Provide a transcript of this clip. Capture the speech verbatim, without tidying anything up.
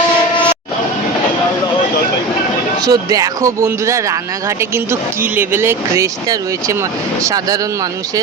So দেখো বন্ধুরা, রানাঘাটে কিন্তু কি লেভেলের ক্রেজটা রয়েছে সাধারণ মানুষের।